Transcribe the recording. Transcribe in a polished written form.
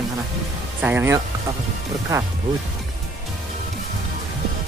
Karena sayangnya berkabut.